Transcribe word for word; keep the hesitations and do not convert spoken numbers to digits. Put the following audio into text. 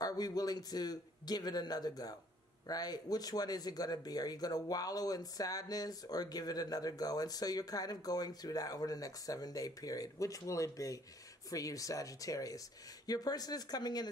Are we willing to give it another go? Right? Which one is it gonna be? Are you gonna wallow in sadness or give it another go? And so you're kind of going through that over the next seven-day period. Which will it be for you, Sagittarius? Your person is coming in.